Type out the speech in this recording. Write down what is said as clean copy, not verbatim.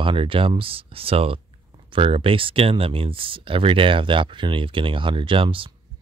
100 gems. So for a base skin, that means every day I have the opportunity of getting 100 gems.